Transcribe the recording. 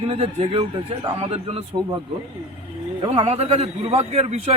দিনে যে জেগে উঠেছে, এটা আমাদের জন্য সৌভাগ্য এবং আমাদের কাছে দুর্ভাগ্যের বিষয়।